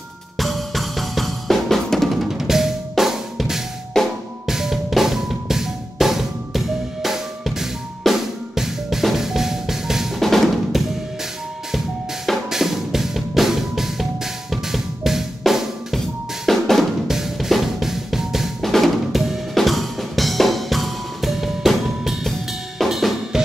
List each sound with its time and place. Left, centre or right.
0.4 s drum: centre
3.9 s drum kit: centre
4.5 s drum kit: centre
12.4 s drum: centre
22.8 s drum kit: centre